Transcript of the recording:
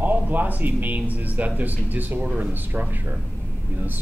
All glassy means is that there's some disorder in the structure. You know,